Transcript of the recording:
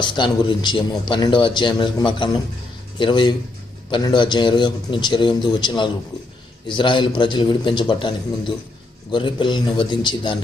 పస్కాను గురించి ఏమో 12వ అధ్యాయం నిర్గమకాండం 12వ అధ్యాయం 21 నుంచి 28 వచనాల వరకు. ఇజ్రాయెల్ ప్రజలు విడిపించబడటానికి ముందు గొర్రె పిల్లలను వధించి దాని